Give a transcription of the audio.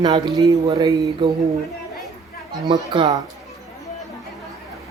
नागली, वरई, गहू, मका.